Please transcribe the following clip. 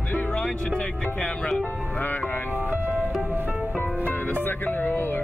Maybe Ryan should take the camera. Alright, Ryan. The second roller.